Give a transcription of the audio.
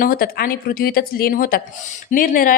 होतात आणि पृथ्वीतच लीन होतात. निरनिराळ्या.